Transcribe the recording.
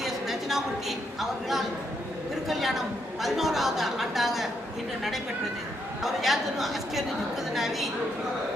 தட்சிணாமூர்த்தி அவர்களால் திருக்கல்யாணம் 11வது ஆண்டாக இன்று நடைபெற்றது. அவர் ಯಾತನು ಅಸ್ಕೇನು ಜುಕ್ಕದನಾವಿ.